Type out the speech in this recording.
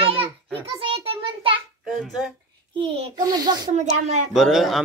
हे कसं येतंय म्हणता? कंच? हे कमेंट बॉक्स मध्ये आम्हाला. बरं.